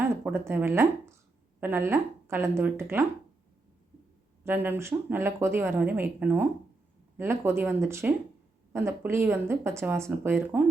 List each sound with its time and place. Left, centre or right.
0.0 s speech: centre
4.4 s speech: centre